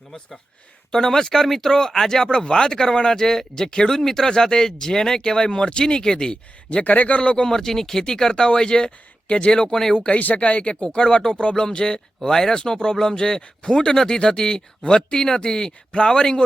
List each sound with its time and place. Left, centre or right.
0.9 s speech: centre
6.8 s a man's voice: left
7.2 s speech: left
7.4 s speech: centre
10.2 s a man's voice: left
10.4 s speech: left
10.9 s speech: left
15.2 s speech: left